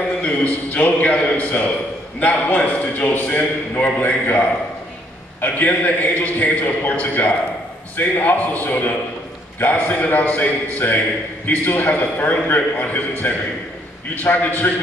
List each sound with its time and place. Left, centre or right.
0.2 s a man's voice: left